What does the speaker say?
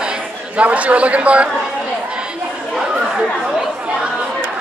Is that what you were looking for?